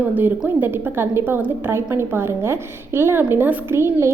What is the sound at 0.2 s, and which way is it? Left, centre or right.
A woman's voice, right.